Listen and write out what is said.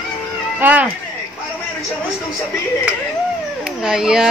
Ah. Parang meron siyang gustong sabihin. Ayan.